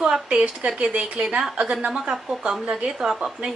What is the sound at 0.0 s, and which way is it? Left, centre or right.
Speech, right.